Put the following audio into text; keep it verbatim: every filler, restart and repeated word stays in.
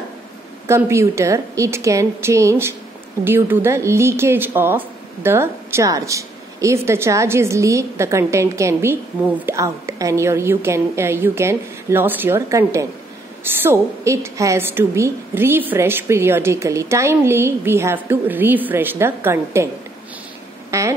computer, it can change due to the leakage of the charge. If the charge is leaked, the content can be moved out and your you can uh, you can lost your content. So it has to be refreshed periodically. Timely, we have to refresh the content. And